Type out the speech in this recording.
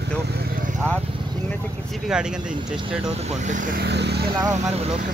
हो। आप इनमें से किसी भी गाड़ी के अंदर इंटरेस्टेड हो तो कॉन्टेक्ट कर सकते हो। इसके अलावा हमारे ब्लॉग के।